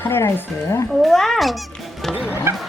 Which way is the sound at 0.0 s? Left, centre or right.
Left.